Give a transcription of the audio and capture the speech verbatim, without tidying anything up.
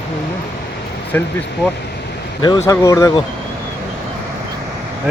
Selfie spot, ঢেউ সাগর দেখো।